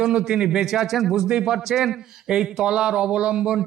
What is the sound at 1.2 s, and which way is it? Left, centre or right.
Speech, centre.